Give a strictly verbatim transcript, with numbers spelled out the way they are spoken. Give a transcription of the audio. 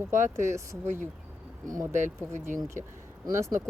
Свою модель поведінки. У нас на